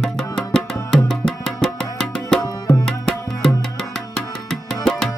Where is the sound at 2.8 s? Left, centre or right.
Centre.